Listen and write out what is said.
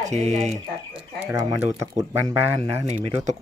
โอเค เรามาดูตะกรุดบ้านๆนะนี่ไม่รู้ตะ